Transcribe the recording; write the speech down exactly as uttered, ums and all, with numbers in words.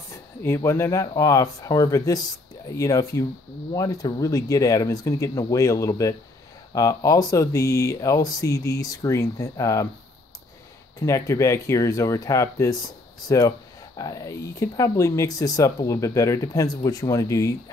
It, when they're not off, however, this, you know, if you wanted to really get at them, it's gonna get in the way a little bit. Uh, also, the L C D screen, um, connector back here is over top this, so uh, you could probably mix this up a little bit better. It depends on what you wanna do.